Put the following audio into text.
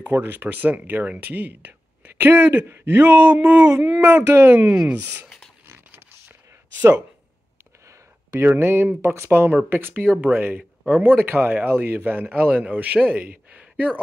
3/4% guaranteed. Kid, you'll move mountains! So, be your name Buxbaum or Bixby or Bray, or Mordecai Ali Van Allen O'Shea, you're